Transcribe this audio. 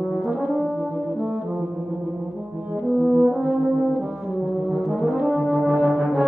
(no speech)